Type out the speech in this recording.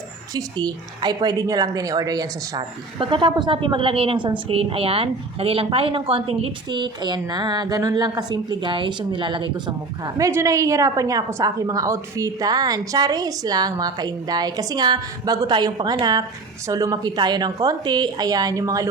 50 ay pwede nyo lang din i-order yan sa Shopee. Pagkatapos natin maglagay ng sunscreen, ayan, lagay lang tayo ng konting lipstick, ayan na. Ganun lang kasimple guys yung nilalagay ko sa mukha. Medyo nahihirapan niya ako sa aking mga outfitan. Charis lang mga kainday. Kasi nga, bago tayong panganak, so lumaki tayo ng konti, ayan, yung mga